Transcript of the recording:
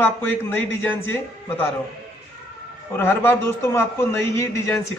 आपको एक नई डिजाइन से बता रहा हूँ और हर बार दोस्तों मैं आपको नई ही डिजाइन सिखा।